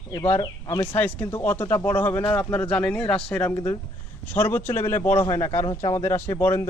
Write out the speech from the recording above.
এবার আমের সাইজ কিন্তু অতটা বড় হবে না, আপনারা জানেনই রাজশাহীর আম কিন্তু সর্বোচ্চ লেভেলে বড় হয় না, কারণ হচ্ছে আমাদের রাজশাহী বরেন্দ্র।